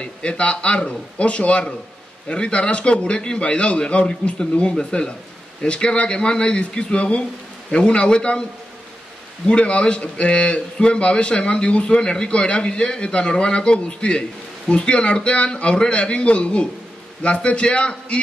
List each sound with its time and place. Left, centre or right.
0.0 s a man's voice: left
9.5 s a man's voice: left